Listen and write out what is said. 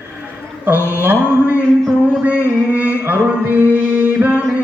அல்லாஹ்வின் தூதே அருள் தீபமே.